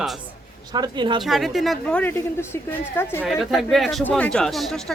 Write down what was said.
3.5 হাত। 3.5 হাত বহর, এটা কিন্তু সিকোয়েন্স কাজ। হ্যাঁ, এটা থাকবে 150।